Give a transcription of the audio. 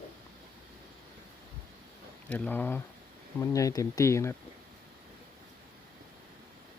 เดี๋ยวรอมันใหญ่เต็มตี้นะครับ